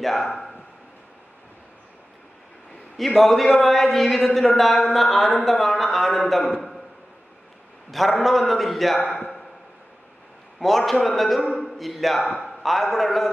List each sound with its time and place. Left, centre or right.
0.0 s a man's voice: centre
3.0 s a man's voice: centre
7.9 s a man's voice: centre
9.0 s a man's voice: centre
10.9 s a man's voice: centre
11.5 s a sound: centre
12.4 s a man's voice: centre